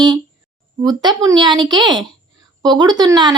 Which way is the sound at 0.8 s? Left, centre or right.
Centre.